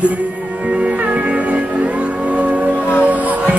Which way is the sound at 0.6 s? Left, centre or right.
Right.